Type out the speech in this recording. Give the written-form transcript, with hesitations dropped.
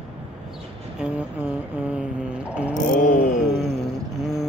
Oh.